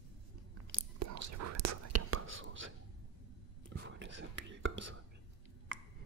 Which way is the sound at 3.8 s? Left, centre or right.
Right.